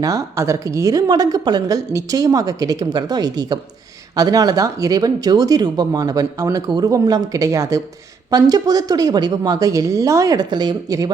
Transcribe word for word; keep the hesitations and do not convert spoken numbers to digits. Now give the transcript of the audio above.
அதற்கு இரு மடங்கு பலன்கள் நிச்சயமாக கிடைக்குங்கிறது ஐதீகம். அதனால தான் இறைவன் ஜோதி ரூபமானவன், அவனுக்கு உருவம்லாம் கிடையாது. பஞ்சபூதத்துடைய வடிவமாக எல்லா இடத்துலையும் இறைவன்.